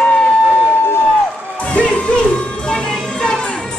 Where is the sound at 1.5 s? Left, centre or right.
Left.